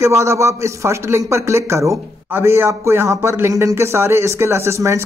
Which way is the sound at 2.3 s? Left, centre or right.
Right.